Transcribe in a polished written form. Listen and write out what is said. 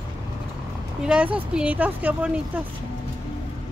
Mira esas pinitas, qué bonitas.